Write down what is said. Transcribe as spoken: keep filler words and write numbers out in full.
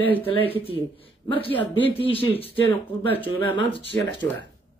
Talaahi ka tihiin. Markii aad beenta ii sheegi jirteen qurbaa joognaa, maanta Jigjigaan dhex joogaa.